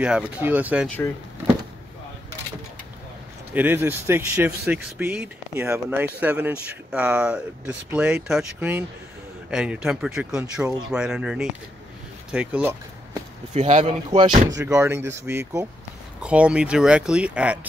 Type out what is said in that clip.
You have a keyless entry. It is a stick shift 6-speed. You have a nice 7-inch display touchscreen and your temperature controls right underneath. Take a look. If you have any questions regarding this vehicle, call me directly at